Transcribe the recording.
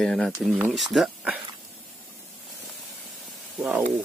Kaya natin yung isda. Wow.